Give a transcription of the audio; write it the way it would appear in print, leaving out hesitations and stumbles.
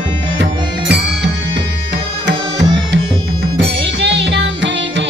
जय जय Ram जय.